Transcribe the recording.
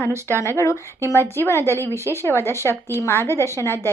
ಅನುಷ್ಠಾನಗಳು ನಿಮ್ಮ ಜೀವನದಲ್ಲಿ ವಿಶೇಷವಾದ ಶಕ್ತಿ, ಮಾರ್ಗದರ್ಶನ.